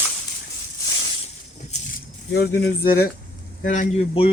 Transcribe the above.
Gördüğünüz üzere herhangi bir boyut